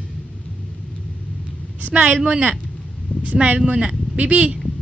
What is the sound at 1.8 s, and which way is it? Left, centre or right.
A woman's voice, right.